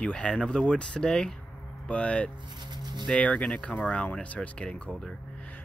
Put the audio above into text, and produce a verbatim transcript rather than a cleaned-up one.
Few hen of the woods today, but they are gonna come around when it starts getting colder.